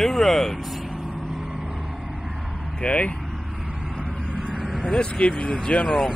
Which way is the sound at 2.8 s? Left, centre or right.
Left.